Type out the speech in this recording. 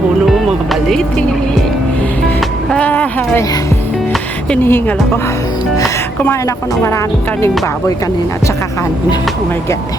Puno, mga baliti. Ay, hinihingal ako. Kumain ako ng maraming karneng baboy kanina at saka kanin. Oh my God.